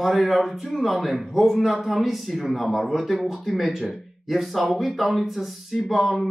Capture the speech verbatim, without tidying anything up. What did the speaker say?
Բարերարություն անեմ Հովնաթանի սիրուն համար, որովհետև ուխտի մեջ էր, եւ Սավուղի տանիցը Սիբա անուն։